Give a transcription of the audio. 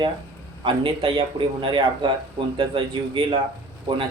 अन्यथा यापुढे होणारे अपघात, कोणत्याचा जीव गेला, कोणाची.